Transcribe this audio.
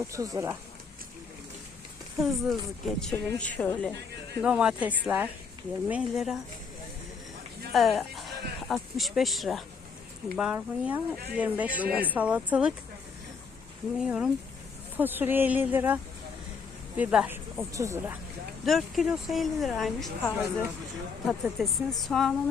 30 lira. Hızlı hızlı geçelim şöyle. Domatesler 20 lira. 65 lira. Barbunya 25 lira. Salatalık bilmiyorum. Fasulye 50 lira. Biber 30 lira. 4 kilosu 50 liraymış taze patatesin. Soğanın.